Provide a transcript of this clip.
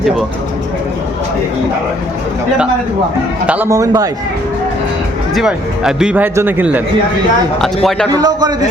দিব। তাহলে মমিন ভাই। জি ভাই। দুই ভাইয়ের জন্য কিনলেন? আচ্ছা, কয়টা? করে।